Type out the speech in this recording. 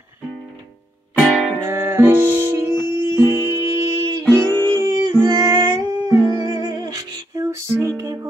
Pra te dizer, eu sei que é.